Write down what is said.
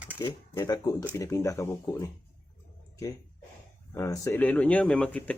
Okey, jangan takut untuk pindah-pindahkan pokok ni. Okey. Seelok-eloknya memang kita